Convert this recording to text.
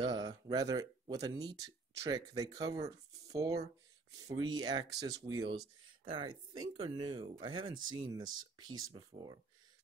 Rather, with a neat trick, they cover four free axis wheels that I think are new. I haven't seen this piece before.